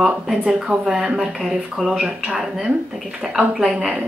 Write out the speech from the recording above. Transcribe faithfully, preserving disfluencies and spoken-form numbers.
Pędzelkowe markery w kolorze czarnym, tak jak te outlinery.